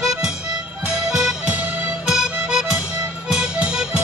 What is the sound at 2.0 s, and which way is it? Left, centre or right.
Music, centre.